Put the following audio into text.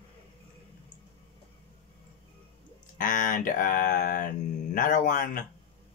And another one.